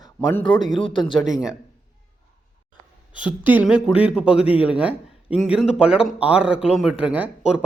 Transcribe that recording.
மண் ரோடு 25 அடிங்க. சுற்றிலுமே குடியிருப்பு பகுதிகளுங்க. இங்கிருந்து பல்லடம் 6.5 கிலோமீட்டருங்க. ஒரு